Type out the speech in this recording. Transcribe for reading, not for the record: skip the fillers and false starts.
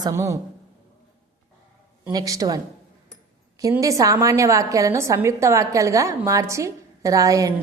Next one, కింది సామాన్య వాక్యాలను సంయుక్త వాక్యాలుగా మార్చి రాయండి.